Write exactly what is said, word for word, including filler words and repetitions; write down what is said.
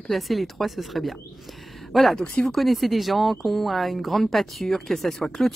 Placer les trois, ce serait bien. Voilà, donc si vous connaissez des gens qui ont une grande pâture, que ça soit clôturé,